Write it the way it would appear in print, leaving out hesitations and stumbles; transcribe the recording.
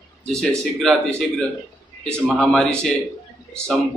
जिसे शीघ्रातिशीघ्र इस महामारी से संपूर्ण।